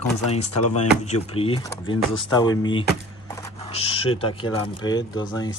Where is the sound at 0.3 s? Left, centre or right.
Centre.